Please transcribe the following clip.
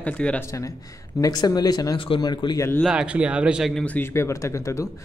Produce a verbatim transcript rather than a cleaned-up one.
ಕಲ್ತಿದ್ದಾರೆ ಅಷ್ಟೇ. ನೆಕ್ಸ್ಟ್ ಸೆಮ್ಮಲ್ಲಿ ಚೆನ್ನಾಗಿ ಸ್ಕೋರ್ ಮಾಡ್ಕೊಳ್ಳಿ. ಎಲ್ಲ ಆ್ಯಕ್ಚುಲಿ ಆ್ಯಾವ್ರೇಜ್ ಆಗಿ ನಿಮ್ಗೆ C G P A ಬರ್ತಕ್ಕಂಥದ್ದು.